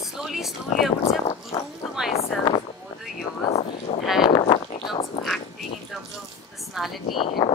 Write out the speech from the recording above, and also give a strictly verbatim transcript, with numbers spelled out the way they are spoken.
Slowly, slowly, I would say I've groomed myself over the years, and in terms of acting, in terms of personality, in